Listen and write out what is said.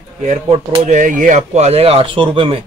AirPod pro जो है ये आपको आ जाएगा 800 रुपये में।